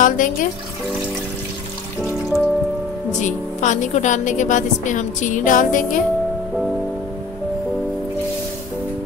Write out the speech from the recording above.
डाल देंगे जी। पानी को डालने के बाद इसमें हम चीनी डाल देंगे।